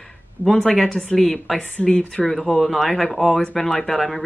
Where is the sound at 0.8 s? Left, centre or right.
Left.